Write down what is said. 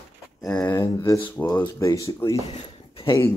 And this was basically paid.